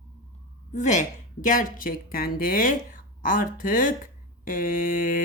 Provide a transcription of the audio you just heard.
Ve gerçekten de artık.